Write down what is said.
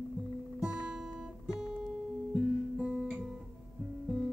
(no speech)